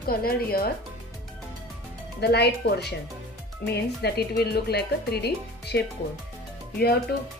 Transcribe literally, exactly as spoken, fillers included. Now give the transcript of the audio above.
Color here the light portion, means that it will look like a three D shape cone. You have to